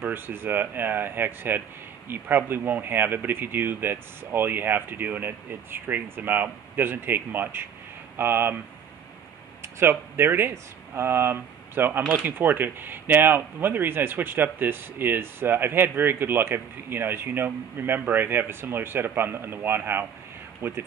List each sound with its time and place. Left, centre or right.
0.0 s speech: right
9.6 s speech: right